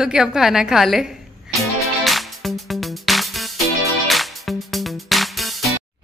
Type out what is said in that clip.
कि अब खाना खा ले।